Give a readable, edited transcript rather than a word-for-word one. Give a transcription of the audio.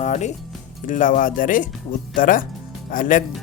ಮಾಡಿ. ಇಲ್ಲವಾದರೆ ಉತ್ತರ.